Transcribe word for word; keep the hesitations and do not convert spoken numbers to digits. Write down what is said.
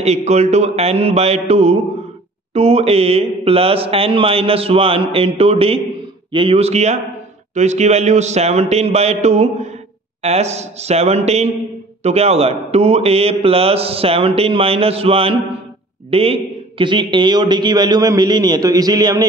Equal to n by two two a plus n minus one into d, ये use किया तो इसकी value seventeen by two S seventeen, तो क्या होगा two a plus seventeen minus one d। किसी ए और डी की वैल्यू में मिली नहीं है तो इसीलिए हमने।